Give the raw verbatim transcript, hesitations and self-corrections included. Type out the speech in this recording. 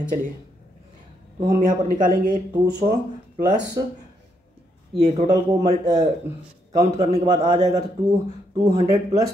चलिए तो हम यहाँ पर निकालेंगे to सौ प्लस ये टोटल को काउंट करने के बाद आ जाएगा तो to two hundred plus.